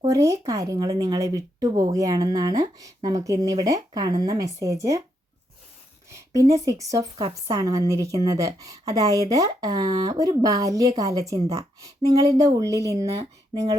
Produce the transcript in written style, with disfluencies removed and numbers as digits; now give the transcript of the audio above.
കുറേ കാര്യങ്ങൾ നിങ്ങളെ വിട്ടുപോവുകയാണെന്നാണ് നമുക്കിന്നിവിടെ കാണുന്ന മെസ്സേജ്. പിന്നെ six of cups ആണ് വന്നിരിക്കുന്നത്. അതായത് ഒരു ബാല്യകാല ചിന്ത നിങ്ങളുടെ ഉള്ളിൽ ഇന്ന് നിങ്ങൾ.